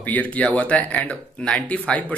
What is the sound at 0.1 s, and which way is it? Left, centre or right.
Speech, left.